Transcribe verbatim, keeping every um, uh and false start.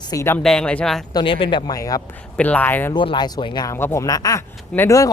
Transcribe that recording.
สีดำแดงอะไรใช่ไหมตัวนี้เป็นแบบใหม่ครับ เป็นลายนะลวดลายสวยงามครับผมนะอ่ะในเรื่อง